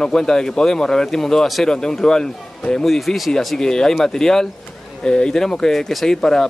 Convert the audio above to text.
Cuenta de que podemos revertir un 2-0 ante un rival muy difícil, así que hay material y tenemos que seguir para